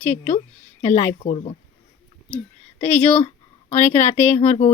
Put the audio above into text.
একটু লাইভ করব। তো এই যে অনেক রাতে আমার বউ।